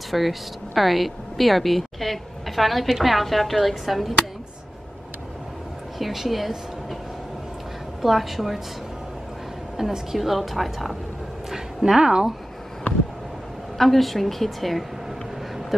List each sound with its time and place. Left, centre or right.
0.1 s speech: centre
5.9 s speech: centre
8.0 s speech: centre
9.8 s speech: centre
11.8 s speech: right
13.7 s speech: centre